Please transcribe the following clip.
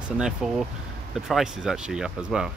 And therefore the price is actually up as well.